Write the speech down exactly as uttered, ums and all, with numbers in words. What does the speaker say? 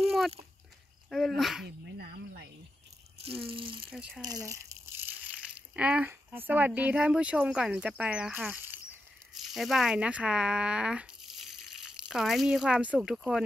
หมด เออ เห็นไหมน้ำมันไหล อืมก็ใช่แหละ อ่ะ สวัสดีท่านผู้ชมก่อนจะไปแล้วค่ะ บ๊ายบายนะคะ ขอให้มีความสุขทุกคน